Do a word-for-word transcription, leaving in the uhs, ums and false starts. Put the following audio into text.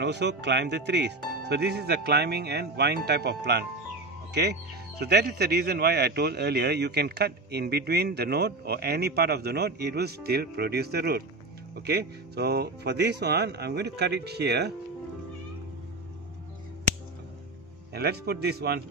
Also climb the trees. So this is a climbing and vine type of plant. Okay, so that is the reason why I told earlier you can cut in between the node or any part of the node, it will still produce the root. Okay, so for this one I'm going to cut it here, and let's put this one.